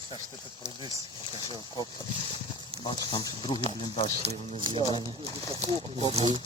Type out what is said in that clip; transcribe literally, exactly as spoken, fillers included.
Саш, ти так пройдись, покажи окоп. Бачиш, там ще другий бліндаж, ще вони з'єднані. Окопи.